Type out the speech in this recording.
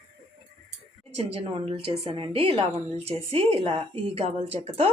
చిన్న చిన్న ఉండలు చేశానండి. ఇలా ఉండలు చేసి ఇలా ఈ గవ్వల చెక్కతో.